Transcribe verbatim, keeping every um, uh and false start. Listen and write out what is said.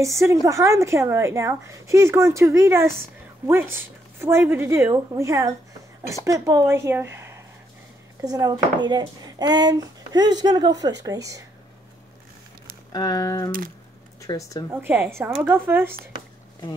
Is sitting behind the camera right now. She's going to read us which flavor to do. We have a spitball right here, because I know we're going to need it. And who's going to go first, Grace? Um, Tristan. Okay, so I'm going to go first.